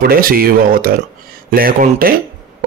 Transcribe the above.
అప్పుడే CEO అవుతారు, లేకుంటే.